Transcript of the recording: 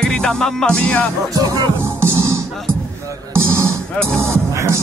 Grita mamma mia.